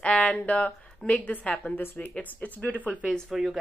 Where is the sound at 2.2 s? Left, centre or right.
Left.